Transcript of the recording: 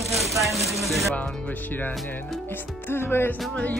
बाहुनको सिरानी होइन, यस्तो भएछ।